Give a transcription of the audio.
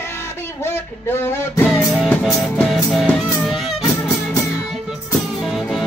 I be working all day.